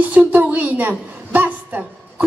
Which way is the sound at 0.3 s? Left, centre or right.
Right.